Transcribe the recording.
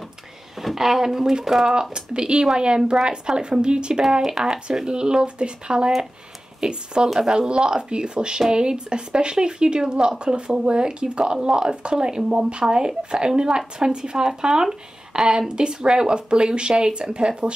We've got the EYN Brights palette from Beauty Bay. I absolutely love this palette. It's full of a lot of beautiful shades, especially if you do a lot of colourful work. You've got a lot of colour in one palette for only like £25. This row of blue shades and purple